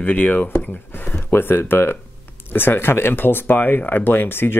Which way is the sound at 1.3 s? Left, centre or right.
Left.